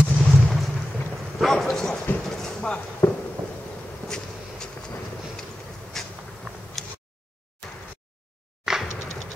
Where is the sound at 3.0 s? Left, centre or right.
Left.